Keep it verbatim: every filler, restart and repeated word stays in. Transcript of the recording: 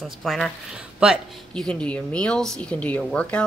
Planner. But you can do your meals, you can do your workouts.